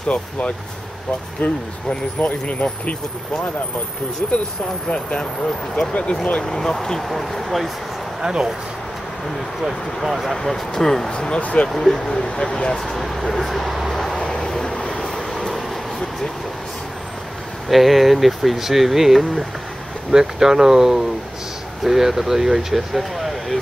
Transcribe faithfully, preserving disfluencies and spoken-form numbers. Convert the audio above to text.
Stuff like like booze when there's not even enough people to buy that much booze. Look at the size of that damn Murphy's. I bet there's not even enough people in this place, adults in this place, to buy that much booze, unless they're really, really heavy ass drinkers. It's ridiculous. And if we zoom in, McDonald's. B W H S F.